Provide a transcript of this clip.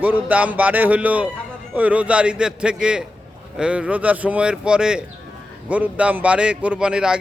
গরুর দাম বাড়ে হলো ওই রোজার ঈদের থেকে, রোজার সময়ের পরে গরুর দাম বাড়ে, কোরবানির আগে।